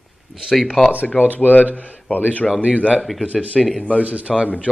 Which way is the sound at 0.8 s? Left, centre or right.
Centre.